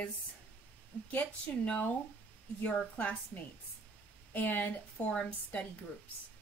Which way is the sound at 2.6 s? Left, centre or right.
Left.